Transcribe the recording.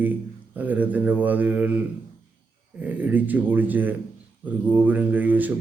നഗരത്തിന്റെ വാതിലുകൾ ഇടിച്ചു പൊളിച്ച് ഒരു ഗോപുരം.